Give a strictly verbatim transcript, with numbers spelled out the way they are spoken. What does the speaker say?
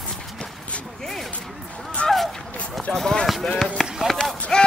Watch out behind, man. Watch out.